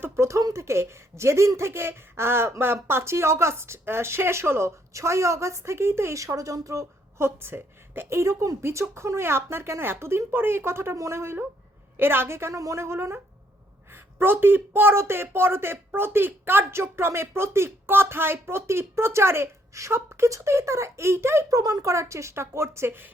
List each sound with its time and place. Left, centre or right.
0.3 s speech: right
6.1 s speech: right
7.2 s a woman's voice: right
8.2 s speech: right
10.9 s speech: right
21.5 s speech: right